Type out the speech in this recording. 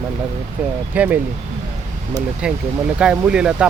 म्हणलं फॅमिली. म्हणलं thank you. म्हणलं काय मुलीला ताप.